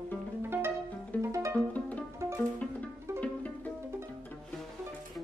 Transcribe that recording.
(no speech)